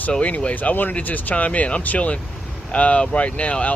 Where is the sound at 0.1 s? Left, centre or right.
Centre.